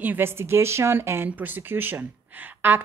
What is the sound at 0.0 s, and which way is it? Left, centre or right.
A woman's voice, right.